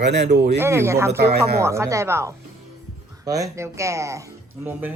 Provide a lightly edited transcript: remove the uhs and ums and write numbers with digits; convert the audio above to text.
แล้วเนี่ยดูดิ เอ้ยอย่า หิวนม ทำคิ้วขมวดเข้าใจเปล่า ไป เดี๋ยวแก่ นมไป